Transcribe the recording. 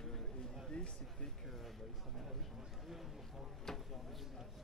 Et l'idée, c'était que ça.